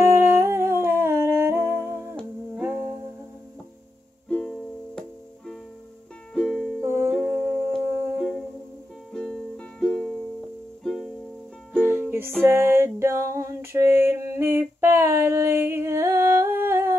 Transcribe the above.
You said don't treat me badly.